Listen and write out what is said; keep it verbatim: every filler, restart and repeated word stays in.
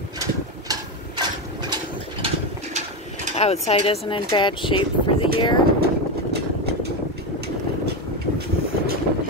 Outside isn't in bad shape for the year.